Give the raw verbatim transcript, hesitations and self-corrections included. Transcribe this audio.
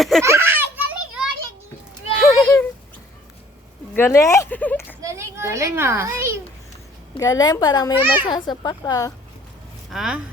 Ay, galing, galing, Galing! Galing, Galing ah. Galing, parang may masasapak ah. Ah?